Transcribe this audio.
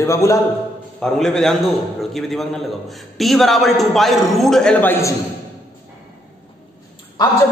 बाबूलाल फार्मूले पे ध्यान दो, लड़की पे दिमाग ना लगाओ। T बराबर 2 pi root L by G। अब जब